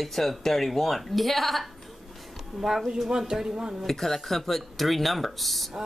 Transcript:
It took 31. Yeah. Why would you want 31? Because I couldn't put 3 numbers.